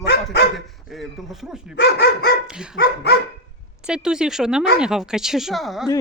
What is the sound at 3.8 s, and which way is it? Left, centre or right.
Speech, centre.